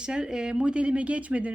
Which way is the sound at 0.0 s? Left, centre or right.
Centre.